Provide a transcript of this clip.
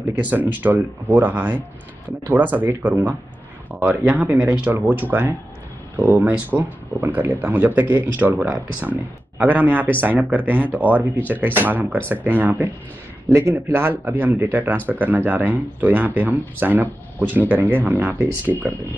Application install हो रहा है तो मैं थोड़ा सा वेट करूँगा और यहाँ पे मेरा इंस्टॉल हो चुका है तो मैं इसको ओपन कर लेता हूँ जब तक ये इंस्टॉल हो रहा है आपके सामने। अगर हम यहाँ पे साइन अप करते हैं तो और भी फीचर का इस्तेमाल हम कर सकते हैं यहाँ पे, लेकिन फ़िलहाल अभी हम डेटा ट्रांसफ़र करना जा रहे हैं तो यहाँ पे हम साइन अप कुछ नहीं करेंगे, हम यहाँ पे स्किप कर देंगे।